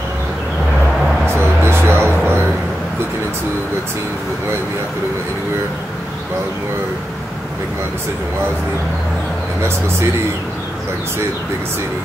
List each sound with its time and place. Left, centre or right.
1.2 s music: right